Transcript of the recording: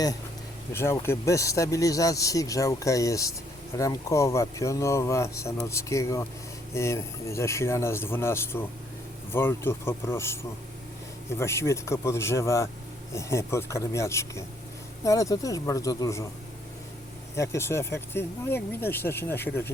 Grzałkę bez stabilizacji, grzałka jest ramkowa, pionowa, Sanockiego, zasilana z 12 V po prostu. I właściwie tylko podgrzewa podkarmiaczkę. No ale to też bardzo dużo. Jakie są efekty? No jak widać, zaczyna się rodzina.